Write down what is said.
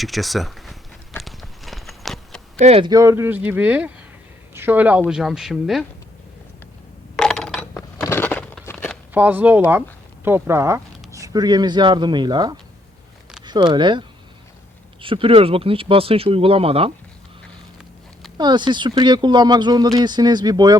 Açıkçası. Evet, gördüğünüz gibi şöyle alacağım şimdi. Fazla olan toprağı süpürgemiz yardımıyla şöyle süpürüyoruz. Bakın hiç basınç uygulamadan. Siz süpürge kullanmak zorunda değilsiniz. Bir boya